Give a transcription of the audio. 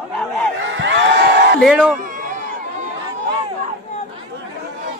लेड़ो।